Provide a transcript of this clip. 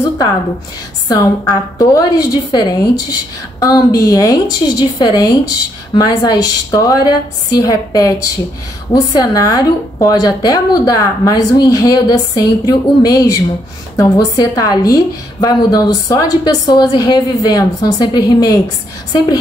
Resultado. São atores diferentes, ambientes diferentes, mas a história se repete. O cenário pode até mudar, mas o enredo é sempre o mesmo. Então você tá ali, vai mudando só de pessoas e revivendo. São sempre remakes, sempre.